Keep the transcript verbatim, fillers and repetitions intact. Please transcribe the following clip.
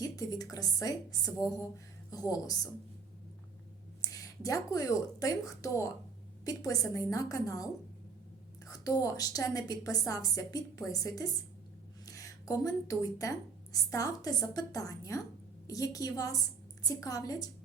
Від краси свого голосу. Дякую тим, хто підписаний на канал. Хто ще не підписався, підписуйтесь, коментуйте, ставте запитання, які вас цікавлять.